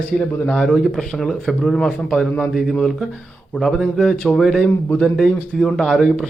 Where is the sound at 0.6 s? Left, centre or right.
Centre.